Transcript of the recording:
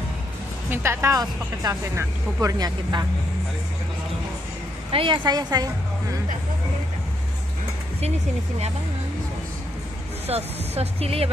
Minta saus, pakai saus enak buburnya kita. Ya, saya. Sini, sini, sini, abang. Sos chili ya.